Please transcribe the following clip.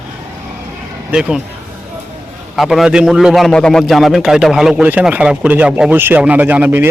দেখুন, আপনারা যে মূল্যবান মতামত জানাবেন, কাজটা ভালো করেছে না খারাপ করেছে অবশ্যই আপনারা জানাবেন।